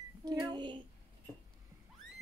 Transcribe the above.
Okay.